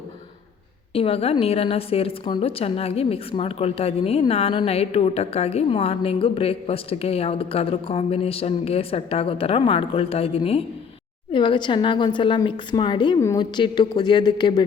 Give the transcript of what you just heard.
ಇವಾಗ ನೀರನ್ನು ಸೇರಿಸ್ಕೊಂಡು ಚೆನ್ನಾಗಿ ಮಿಕ್ಸ್ ಮಾಡ್ಕೊಳ್ತಾ ಇದ್ದೀನಿ. ನಾನು ನೈಟ್ ಊಟಕ್ಕಾಗಿ ಮಾರ್ನಿಂಗು ಬ್ರೇಕ್ಫಾಸ್ಟ್ಗೆ ಯಾವುದಕ್ಕಾದ್ರೂ ಕಾಂಬಿನೇಷನ್ಗೆ ಸೆಟ್ ಆಗೋ ಥರ ಮಾಡ್ಕೊಳ್ತಾ ಇದ್ದೀನಿ. ಇವಾಗ ಚೆನ್ನಾಗಿ ಒಂದ್ಸಲ ಮಿಕ್ಸ್ ಮಾಡಿ ಮುಚ್ಚಿಟ್ಟು ಕುದಿಯೋದಕ್ಕೆ.